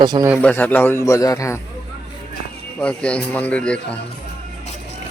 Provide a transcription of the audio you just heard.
કશું નહીં, બસ આટલા સુધી જ બજાર હે. બાકી અહીં મંદિર દેખાય.